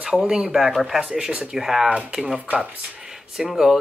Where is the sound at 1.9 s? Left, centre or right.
Right.